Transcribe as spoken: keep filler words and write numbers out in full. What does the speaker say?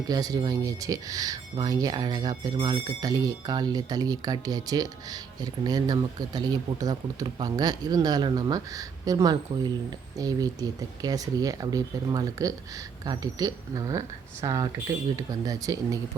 கேசரி வாங்கியாச்சு. வாங்கி அழகாக பெருமாளுக்கு தளிகை, காலையில் தளிகை காட்டியாச்சு. ஏற்கனவே நமக்கு தளிகை போட்டு தான் கொடுத்துருப்பாங்க. இருந்தாலும் நம்ம பெருமாள் கோயில் நெய்வேத்தியத்தை கேசரியை அப்படியே பெருமாளுக்கு காட்டிட்டு நம்ம சாப்பிட்டுட்டு வீட்டுக்கு வந்தாச்சு. இன்றைக்கி.